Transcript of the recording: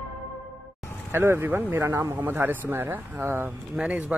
Hello everyone, मेरा नाम मोहम्मद हारिस सुमैर है। मैंने इस बार